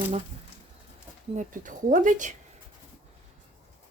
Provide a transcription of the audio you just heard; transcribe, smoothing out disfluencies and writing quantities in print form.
Вона не підходить.